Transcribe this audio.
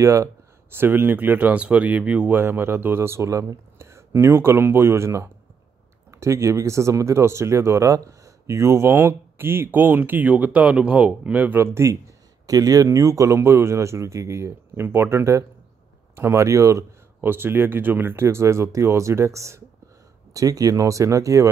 या civil nuclear transfer, ये भी हुआ है हमारा 2016 में। न्यू कोलंबो योजना, ठीक, ये भी किससे संबंधित है? ऑस्ट्रेलिया द्वारा युवाओं की को उनकी योग्यता अनुभव में वृद्धि के लिए न्यू कोलंबो योजना शुरू की गई है। इंपॉर्टेंट है हमारी और ऑस्ट्रेलिया की जो मिलिट्री एक्सरसाइज होती है ऑजीडेक्स, ठीक, ये नौसेना की है।